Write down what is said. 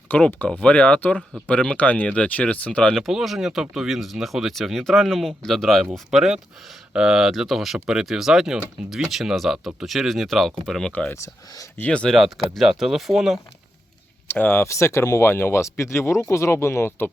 Коробка варіатор, перемикання йде через центральне положення, тобто він знаходиться в нейтральному, для драйву вперед, для того, щоб перейти в задню, двічі назад, тобто через нейтралку перемикається. Є зарядка для телефона. Все кермування у вас під ліву руку зроблено, тобто.